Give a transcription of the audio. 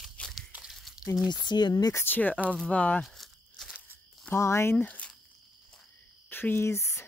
And you see a mixture of pine trees.